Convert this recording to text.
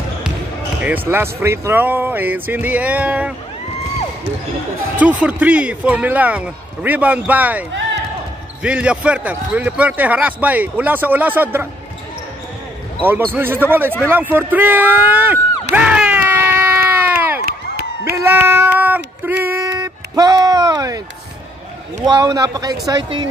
His last free throw is in the air. 2 for 3 for Milang. Rebound by Villafuerte. Villafuerte harassed by Ulasa. Ulasa almost loses the ball. It's Milang for 3. Bang! Milang 3 points. Wow, napaka-exciting.